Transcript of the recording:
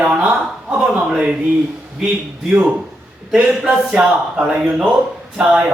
ആണ്. അപ്പോൾ നമ്മൾ എഴുതി വിദ്യു. ത് പ്ലസ് ശ കളയുന്നു, ഛായ.